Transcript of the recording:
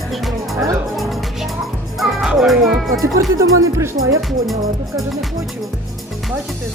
О, а тепер ти до мене прийшла, я поняла. Тут каже, не хочу. Бачите,